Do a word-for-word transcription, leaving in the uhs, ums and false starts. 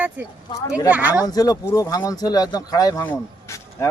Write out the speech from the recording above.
এটা ভাঙন ছিল, পুরো ভাঙন ছিল, একদম খাড়াই ভাঙন।